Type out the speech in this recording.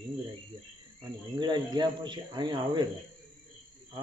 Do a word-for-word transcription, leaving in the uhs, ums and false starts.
હિંગળાજ ગયા અને હિંગળાજ ગયા પછી અહીંયા આવેલા.